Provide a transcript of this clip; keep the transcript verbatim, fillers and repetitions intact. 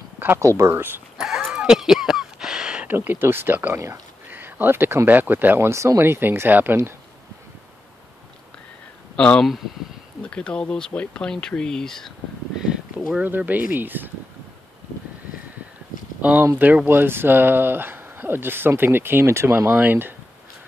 Cockleburs. Yeah. Don't get those stuck on you. I'll have to come back with that one. So many things happened. Um, look at all those white pine trees. But where are their babies? Um, there was uh, just something that came into my mind.